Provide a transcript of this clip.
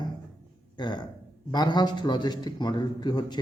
বারহাস্ট logistic মডেলটি হচ্ছে।